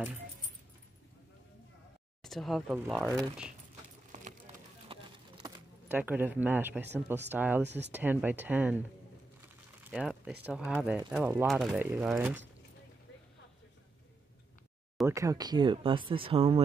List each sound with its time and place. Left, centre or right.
2.2 s speech: centre
4.1 s a sound: right
5.4 s speech: centre
9.8 s speech: centre
15.0 s speech: centre